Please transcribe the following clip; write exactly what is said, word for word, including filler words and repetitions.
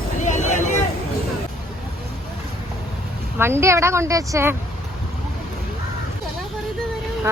വണ്ടി എവിടാ കൊണ്ടുവച്ചേ?